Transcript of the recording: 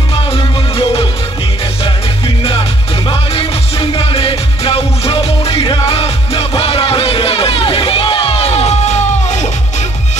마음으로 이 내 삶이 끝난 그 마지막 순간에 나 웃어보리라. 나 바라리라.